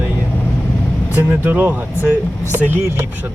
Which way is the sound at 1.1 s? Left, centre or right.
Right.